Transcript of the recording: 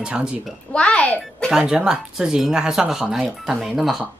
强及格。 Why？感觉嘛，自己应该还算个好男友，但没那么好。